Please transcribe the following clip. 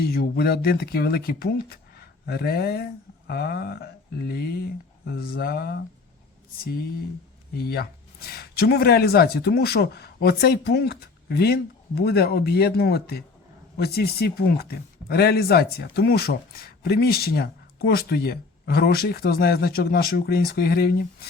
Буде один такий великий пункт. Реалізація. Чому в реалізацію? Тому що оцей пункт, він буде об'єднувати оці всі пункти. Реалізація. Тому що приміщення коштує грошей, хто знає значок нашої української гривні.